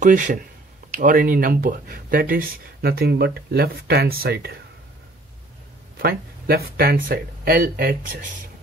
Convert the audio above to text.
Equation or any number, that is nothing but left hand side. Fine, left hand side, LHS.